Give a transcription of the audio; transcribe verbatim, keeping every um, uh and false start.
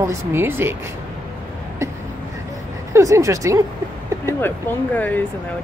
All this music. It was interesting. They were like bongos and they were